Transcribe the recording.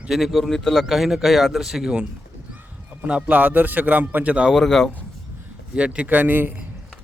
जेणेकरून इथला काही ना काही आदर्श घेऊन आपण आपला आदर्श ग्रामपंचायत आवरगाव या ठिकाणी.